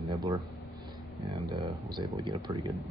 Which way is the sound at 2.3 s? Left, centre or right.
Centre.